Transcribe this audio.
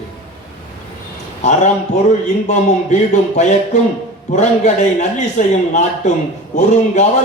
அறம் பொருள் இன்பமும் வீடும் பயக்கும் புறங்கடை நல்லிசையும் நாட்டும் ஒருங்கவல்.